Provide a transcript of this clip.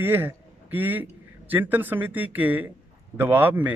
ये है कि चिंतन समिति के दबाव में।